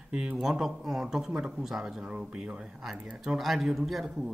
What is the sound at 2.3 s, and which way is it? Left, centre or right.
Speech, centre.